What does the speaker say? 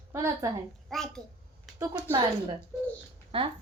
कोणाचं आहे? तू कुठनं आणलं? हा.